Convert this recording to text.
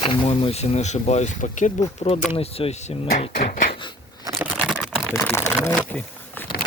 По-моєму, якщо не ошибаюсь, пакет був проданий з цієї сімейки. Такі сімейки.